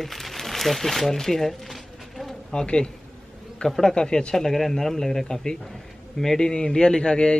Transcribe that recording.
कैसी क्वालिटी है। ओके, कपड़ा काफ़ी अच्छा लग रहा है, नरम लग रहा है काफ़ी। मेड इन इंडिया लिखा गया है।